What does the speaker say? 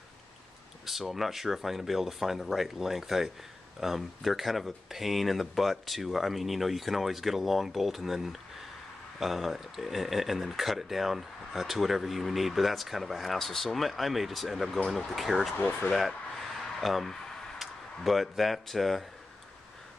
So I'm not sure if I'm going to be able to find the right length. They're kind of a pain in the butt to, I mean, you know, you can always get a long bolt and then cut it down to whatever you need, but that's kind of a hassle. So I may just end up going with the carriage bolt for that. But that